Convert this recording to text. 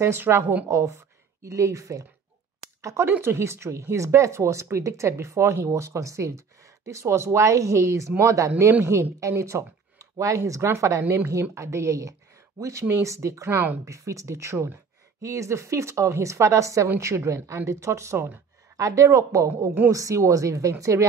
Ancestral home of Ile-Ife. According to history, his birth was predicted before he was conceived. This was why his mother named him Enitan, while his grandfather named him Adeyeye, which means the crown befits the throne. He is the fifth of his father's seven children and the third son. Aderopo Ogunwusi was a veterinarian.